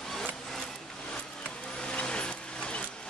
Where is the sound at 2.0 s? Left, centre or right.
Left.